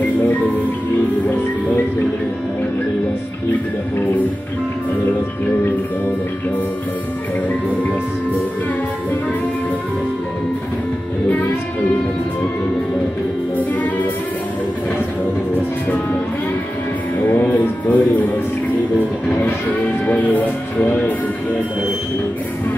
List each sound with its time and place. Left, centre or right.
17.2 s music: left
20.1 s music: left